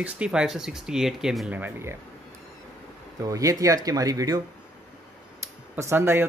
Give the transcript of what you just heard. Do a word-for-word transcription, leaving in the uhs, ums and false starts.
पैंसठ से अड़सठ के मिलने वाली है। तो ये थी आज की हमारी वीडियो, पसंद आई हो।